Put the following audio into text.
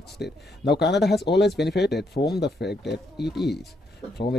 State. Now, Canada has always benefited from the fact that it is from a